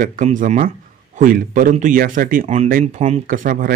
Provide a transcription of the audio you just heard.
रक्कम जमा होईल. परंतु यासाठी ऑनलाईन फॉर्म कसा भरायचा?